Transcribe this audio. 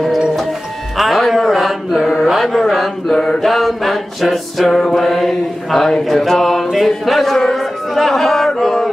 I'm a rambler, I'm a rambler down Manchester way. I get all the pleasure the hard world.